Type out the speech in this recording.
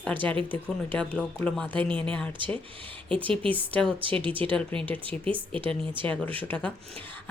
আর জারিফ দেখুন ওইটা ব্লকগুলো মাথায় নিয়ে নিয়ে হাঁটছে। এই থ্রি পিসটা হচ্ছে ডিজিটাল প্রিন্টের থ্রি পিস, এটা নিয়েছে 1100 টাকা।